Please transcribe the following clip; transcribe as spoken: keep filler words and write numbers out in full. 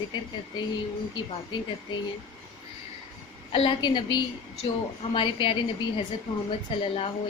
ज़िक्र करते हैं, उनकी बातें करते हैं। अल्लाह के नबी जो हमारे प्यारे नबी हज़रत मोहम्मद सल्लल्लाहु।